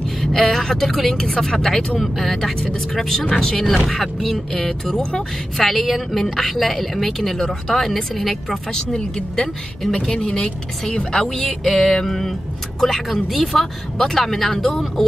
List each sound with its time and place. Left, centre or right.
0.2 s speech: centre
1.2 s speech: centre
8.7 s speech: centre